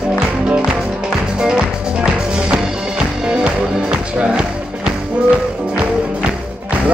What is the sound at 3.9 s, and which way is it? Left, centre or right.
Music, centre.